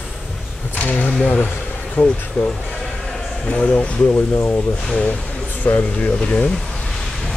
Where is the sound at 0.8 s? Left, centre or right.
Left.